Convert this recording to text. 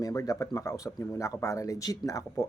Member, dapat makausap niyo muna ako para legit na ako po.